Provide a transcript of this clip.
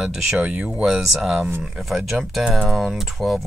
To show you was if I jump down 12